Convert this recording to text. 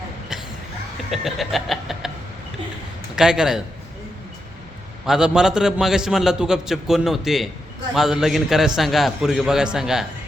काय करायचं? माझं मला तर मागाशी म्हणला तू गपचूप, कोण नव्हते, माझं लगीन करायला सांगा, पोरगी बघायला सांगा.